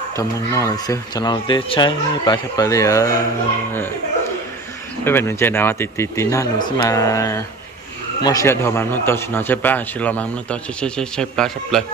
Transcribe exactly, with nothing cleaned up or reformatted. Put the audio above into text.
Tao mình nó là xíu cho nó để trái bà sắp tới đi ờ cái bên mình chơi nào thì thì thì nan rồi mà mua xe đầu mà nó tao chỉ nói chơi ba chỉ lo mà nó tao chơi chơi chơi chơi ba sắp lại.